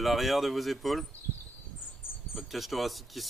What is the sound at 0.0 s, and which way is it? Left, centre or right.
Speech, centre.